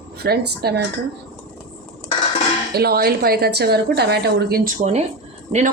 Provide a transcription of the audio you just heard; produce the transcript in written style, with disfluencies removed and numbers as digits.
Friends, tomato ఇలా oil పైకి వచ్చే వరకు టమాటా ఉడికించుకొని నేను.